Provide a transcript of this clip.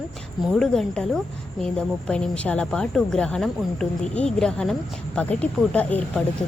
3 గంటలు మీద 30 నిమిషాల పాటు గ్రహణం ఉంటుంది. ఈ గ్రహణం పగటిపూట ఏర్పడుతుంది.